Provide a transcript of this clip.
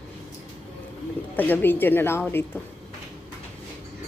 Taga-video na lang ako dito.